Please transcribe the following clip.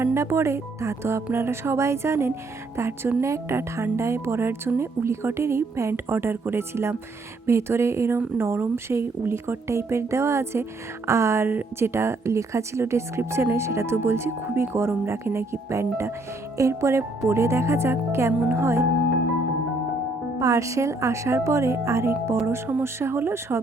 ঠান্ডা পড়ে তা তো আপনারা সবাই জানেন, তার জন্য একটা ঠান্ডায় পরার জন্য উলিকটেরই প্যান্ট অর্ডার করেছিলাম। ভেতরে এরম নরম সেই উলিকট টাইপের দেওয়া আছে, আর যেটা লেখা ছিল ডেসক্রিপশানে সেটা তো বলছি খুবই গরম রাখে নাকি প্যান্টটা। এরপরে পরে দেখা যাক কেমন হয়। পার্সেল আসার পরে আরেক বড় সমস্যা হলো সব।